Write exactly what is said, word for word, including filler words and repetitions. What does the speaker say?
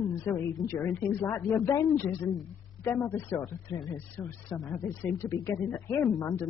Or even during things like the Avengers and them other sort of thrillers. So somehow they seem to be getting at him under.